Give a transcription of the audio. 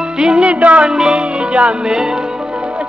ဒီနှစ်တော့နေကြမယ်။